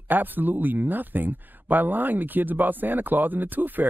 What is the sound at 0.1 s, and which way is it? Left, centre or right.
Speech, right.